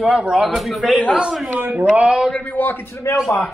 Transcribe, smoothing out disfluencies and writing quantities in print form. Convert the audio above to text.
We're all going to be famous. Hollywood. We're all going to be walking to the mailbox.